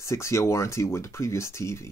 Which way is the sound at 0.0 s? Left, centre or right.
Left.